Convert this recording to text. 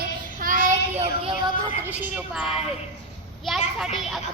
हा एक योग्य व खात्रीशीर उपाय आहे. यासाठी.